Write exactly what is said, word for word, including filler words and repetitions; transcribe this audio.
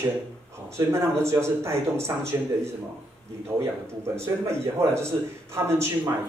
圈，好，所以麦当劳主要是带动商圈的一什么领头羊的部分。所以他们以前后来就是他们去买。